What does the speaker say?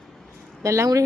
ഇതെല്ലാം കൂടി.